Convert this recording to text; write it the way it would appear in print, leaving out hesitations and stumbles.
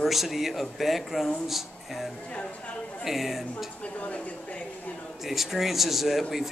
Diversity of backgrounds and the experiences that we've